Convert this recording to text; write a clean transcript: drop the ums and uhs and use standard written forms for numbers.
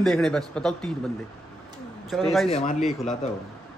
देखने बस, बताओ 3 बंदे। चलो तो गाइस हमारे लिए खुला था वो।